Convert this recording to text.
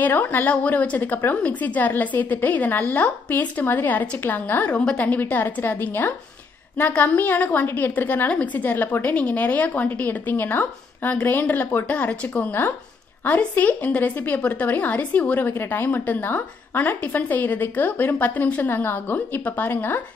நேரம் நல்லா ஊற வச்சதுக்கப்புறம் மிக்சி ஜாரில் சேர்த்துட்டு இதை நல்லா பேஸ்ட் மாதிரி அரைச்சிக்கலாங்க. ரொம்ப தண்ணி விட்டு அரைச்சிடாதீங்க. நான் கம்மியான குவான்டிட்டி எடுத்துருக்கறனால மிக்சி ஜாரில் போட்டு, நீங்கள் நிறையா குவான்டிட்டி எடுத்தீங்கன்னா கிரைண்டரில் போட்டு அரைச்சிக்கோங்க. அரிசி இந்த ரெசிபியை பொறுத்தவரையும் அரிசி ஊற வைக்கிற டைம் மட்டும்தான். ஆனால் டிஃபன் செய்கிறதுக்கு வெறும் 10 நிமிஷம் தாங்க ஆகும். இப்போ பாருங்கள்,